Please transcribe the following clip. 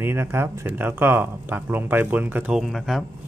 นี้นะครับ เสร็จแล้วก็ปักลงไปบนกระทงนะครับ